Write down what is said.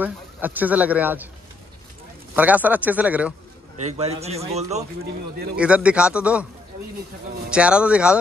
अच्छे से लग रहे हैं आज प्रकाश सर, अच्छे से लग रहे हो। एक बार चीज बोल दो, इधर दिखा तो दो, चेहरा तो दिखा दो।